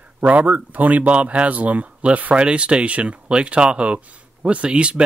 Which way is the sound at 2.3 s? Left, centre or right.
Right.